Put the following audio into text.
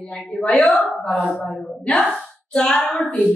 यहाँ के भयो? गलत भयो हैन। चारवटी।